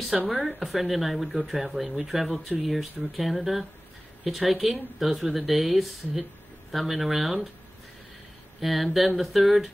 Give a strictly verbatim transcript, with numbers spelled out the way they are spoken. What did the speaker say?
Summer, a friend and I would go traveling. We traveled two years through Canada, hitchhiking. Those were the days, hit, thumbing around. And then the third